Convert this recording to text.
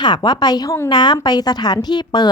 หากว่าไปห้องน้ำไปสถานที่เปิด